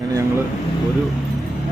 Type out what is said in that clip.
അങ്ങനെ ഞങ്ങൾ ഒരു